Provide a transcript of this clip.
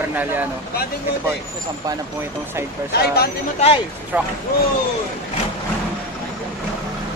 Bernal, ano. Ito po, sasampa na po itong sidecar sa truck.